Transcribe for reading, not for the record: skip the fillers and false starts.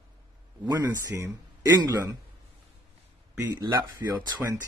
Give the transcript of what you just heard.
Women's team, England beat Latvia 20.